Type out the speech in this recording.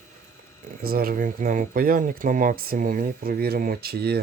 Зараз вімкнемо паяльник на максимум і провіримо, чи є.